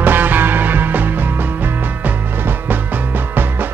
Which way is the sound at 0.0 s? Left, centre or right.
Right.